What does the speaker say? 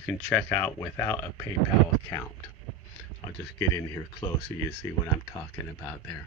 You can check out without a PayPal account. I'll just get in here closer so you see what I'm talking about there.